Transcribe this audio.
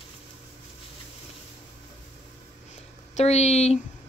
3.